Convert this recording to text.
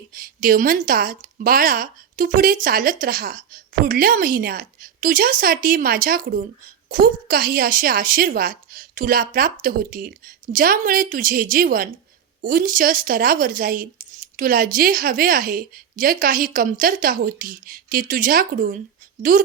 देव म्हणतात, बाळा, तू पुढे चालत राहा. पुढल्या महिन्यात तुझ्यासाठी माझ्याकडून खूप काही असे आशीर्वाद तुला प्राप्त होतील, ज्यामुळे तुझे जीवन उंच स्तरावर जाईल. तुला जे हवे आहे, जे काही कमतरता होती ती तुझ्याकडून दूर.